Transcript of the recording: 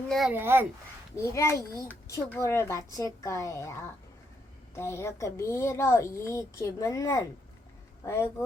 오늘은 미러 2 큐브를 맞출 거예요. 네, 이렇게 미러 2 큐브는 얼굴.